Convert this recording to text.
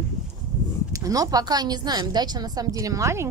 Но пока не знаем. Дача на самом деле маленькая.